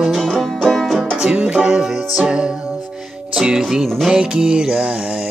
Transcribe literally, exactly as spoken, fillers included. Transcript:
To give itself to the naked eye.